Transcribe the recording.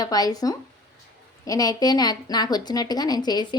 పాయసం. నేనైతే నాకు వచ్చినట్టుగా నేను చేసి.